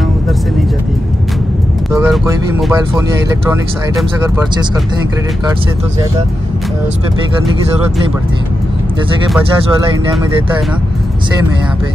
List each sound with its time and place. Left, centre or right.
1.9 s vehicle: centre
3.4 s speech: centre